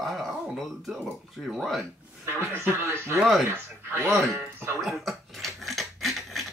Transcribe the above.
I don't know what to tell them. She run. Now we can settle this Run. Run. So we can.